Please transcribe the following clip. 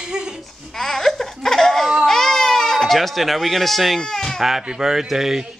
No. Justin, are we going to sing Happy Birthday